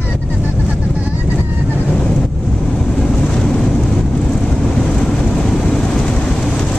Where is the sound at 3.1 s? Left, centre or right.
Centre.